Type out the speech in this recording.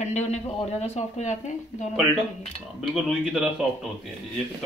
ठंडे होने पर और ज़्यादा सॉफ्ट हो जाते हैं दोनों। पलटो, हाँ, बिल्कुल रुई की तरह सॉफ्ट होती है ये।